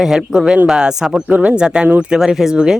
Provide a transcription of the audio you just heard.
Help করবেন বা support করবেন, যাতে আমি উঠতে পারি ফেসবুকে।